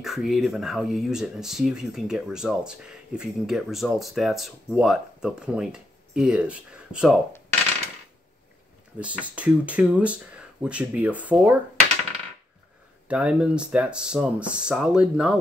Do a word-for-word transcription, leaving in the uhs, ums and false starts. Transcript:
Creative in how you use it and see if you can get results. If you can get results, that's what the point is. So this is two twos, which should be a four. Diamonds, that's some solid knowledge.